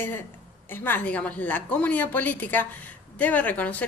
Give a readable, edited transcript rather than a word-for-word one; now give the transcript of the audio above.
Es más, digamos, la comunidad política debe reconocer.